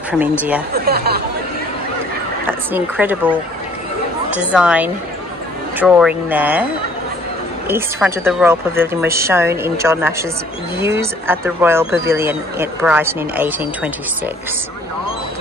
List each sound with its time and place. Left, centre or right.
0.1 s speech: centre
0.7 s speech: right
2.7 s speech: centre
4.5 s speech: centre
7.6 s speech: centre